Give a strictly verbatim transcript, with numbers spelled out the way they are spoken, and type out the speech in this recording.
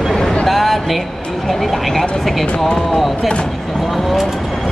得，你要唱啲大家都識嘅歌，即係陳奕迅咯。